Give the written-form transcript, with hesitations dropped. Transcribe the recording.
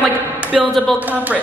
Like buildable comfort.